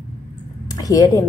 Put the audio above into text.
Here they